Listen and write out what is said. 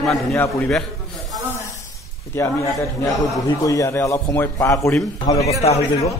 ইমান ধুনীয়া পৰিৱেশ। এতিয়া আমি ইয়াতে ধুনীয়াকৈ বহি কৰি ইয়াতে অলপ সময় পাৰ কৰিম। ব্যৱস্থা হৈ যাব।